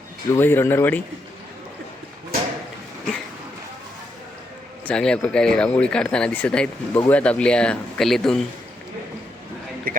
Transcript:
लुबाजीराव नरवाडी चांगल्या प्रकारे रांगोळी काढताना दिसत आहेत. बघूयात आपल्या कलेतून.